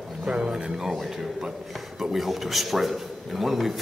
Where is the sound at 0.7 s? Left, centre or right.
Centre.